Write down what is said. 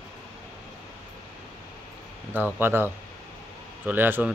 দাও পা দাও, চলে আসো।